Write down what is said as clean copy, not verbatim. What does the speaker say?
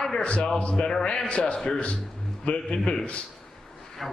Ourselves that our ancestors lived in booths.